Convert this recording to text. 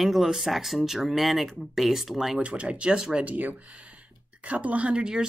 Anglo-Saxon Germanic-based language, which I just read to you. A couple of hundred years